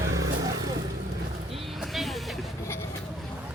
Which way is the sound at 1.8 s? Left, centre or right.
Centre.